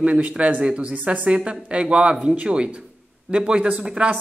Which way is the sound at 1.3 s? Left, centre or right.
Right.